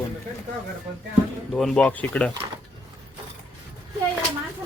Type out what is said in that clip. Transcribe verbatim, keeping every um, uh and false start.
दोन बॉक्स इकडं.